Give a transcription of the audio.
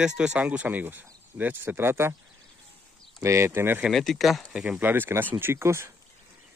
Esto es Angus, amigos. De esto se trata, de tener genética, ejemplares que nacen chicos.